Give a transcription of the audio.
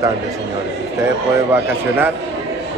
Señores, ustedes pueden vacacionar.